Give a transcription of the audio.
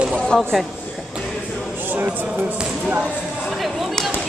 Okay. Shirts versus blouses. Okay, we'll be able to.